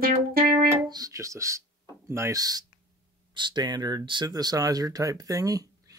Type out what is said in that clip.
It's just a nice standard synthesizer type thingy.